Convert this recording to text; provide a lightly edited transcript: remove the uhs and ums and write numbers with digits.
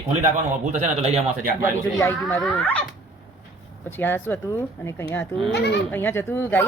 ખોલી નાખવાનું, ભૂલ થશે ને તો લઈ લેવામાં આવશે જે હાથમાં આવ્યો છે. બીજું બી આવી ગયું મારું. પછી આ શું હતું? અને અહીંયા હતું, અહીંયા જ હતું ગાઈ.